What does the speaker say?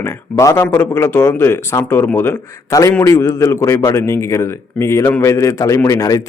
பாதாம் பருப்புகளை தொடர்ந்து சாப்பிட்டு வரும்போது தலைமுடி உதிர்தல் குறைபாடு நீங்குகிறது. மிக இளம் வயதிலே தலைமுடி நரைத்தல்.